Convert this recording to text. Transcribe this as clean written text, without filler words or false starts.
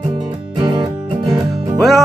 When